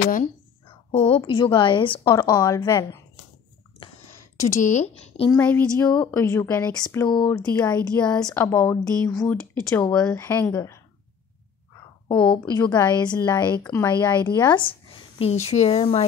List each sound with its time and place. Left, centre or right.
0.9 s a woman's voice: left
4.6 s a woman's voice: left
5.4 s a woman's voice: centre
12.1 s a woman's voice: left
14.5 s a woman's voice: left